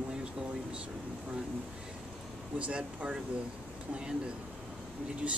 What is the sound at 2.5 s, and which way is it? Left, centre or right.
Speech, right.